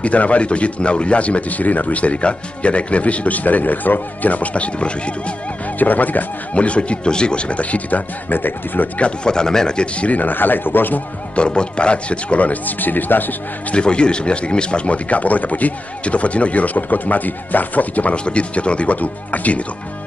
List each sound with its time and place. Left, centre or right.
0.0 s speech: left
5.8 s speech: left
6.5 s speech: left
8.3 s speech: left
9.0 s speech: left
10.0 s speech: left
11.3 s speech: left
13.7 s speech: left
18.1 s speech: left
18.9 s speech: left